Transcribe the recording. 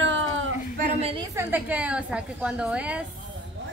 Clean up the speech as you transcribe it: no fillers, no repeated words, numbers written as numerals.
Pero me dicen de que, o sea, que cuando es